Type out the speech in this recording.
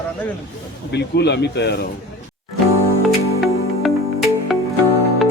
विनंती. बिलकुल आम्ही तयार आहोत.